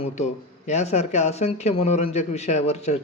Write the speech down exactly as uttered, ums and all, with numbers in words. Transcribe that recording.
होतो, यासारख्या असंख्य मनोरंजक विषयावर चर्चा.